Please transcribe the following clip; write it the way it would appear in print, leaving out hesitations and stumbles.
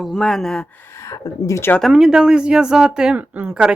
В мене дівчата мені дали зв'язати.